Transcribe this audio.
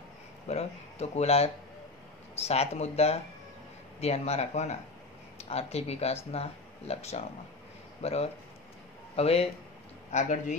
બરાબર? તો કુલ આ 7 મુદ્દા ધ્યાનમાં રાખવાના આર્થિક વિકાસના લક્ષણોમાં, બરાબર? હવે આગળ જોઈએ.